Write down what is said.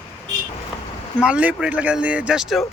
మళ్ళీ ఇప్పుడు ఇట్లకెళ్ళి జస్ట్.